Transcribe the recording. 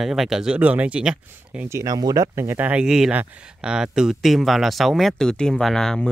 Cái vạch ở giữa đường đây anh chị nhé. Thì anh chị nào mua đất thì người ta hay ghi là từ tim vào là 6 m, từ tim vào là